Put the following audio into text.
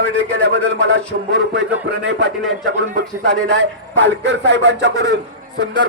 केल्याबद्दल मला 100 रुपयाचं प्रणय पाटील यांच्याकडून बक्षीस आलेलं आहे. पालकर साहेबांच्याकडून सुंदर.